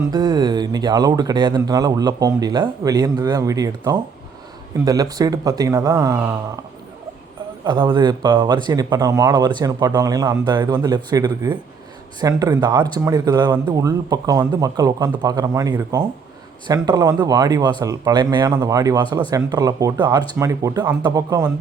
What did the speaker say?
வந்து இன்றைக்கி அலௌடு கிடையாதுன்றனால உள்ளே போக முடியல. வெளியே இருந்து தான் வீடியோ எடுத்தோம். இந்த லெஃப்ட் சைடு பார்த்தீங்கன்னா தான், அதாவது இப்போ வரிசையை நிப்பாட்டுவாங்க, மாடை வரிசையை நிப்பாட்டுவாங்க இல்லைங்களா, அந்த இது வந்து லெஃப்ட் சைடு இருக்குது. சென்டர் இந்த ஆர்ச் மாதிரி இருக்கிறதுல வந்து உள் பக்கம் வந்து மக்கள் உட்காந்து பார்க்குற மாதிரி இருக்கும். சென்டரில் வந்து வாடி வாசல், பழமையான அந்த வாடி வாசலை சென்டரில் போட்டு ஆர்ச் மாதிரி போட்டு அந்த பக்கம் வந்து.